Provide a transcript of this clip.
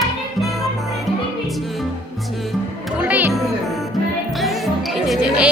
চুলটাই এই যে।